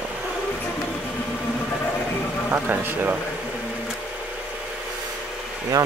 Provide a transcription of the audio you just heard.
I couldn't shit off. You don't.